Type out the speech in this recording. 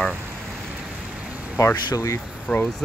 Are partially frozen.